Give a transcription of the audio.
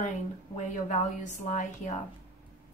Where your values lie here.